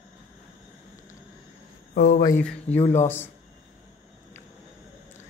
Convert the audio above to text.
Oh, भाई, you loss.